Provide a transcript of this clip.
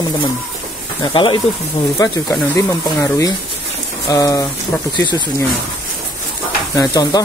Teman-teman. Nah, kalau itu berubah juga nanti mempengaruhi produksi susunya. Nah, contoh.